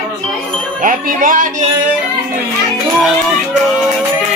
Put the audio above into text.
Happy birthday.